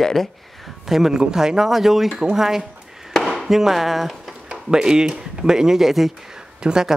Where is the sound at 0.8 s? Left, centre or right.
Centre.